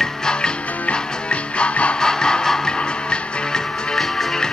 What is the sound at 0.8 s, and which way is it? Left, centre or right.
Music, left.